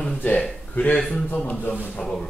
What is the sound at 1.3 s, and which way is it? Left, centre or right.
Speech, left.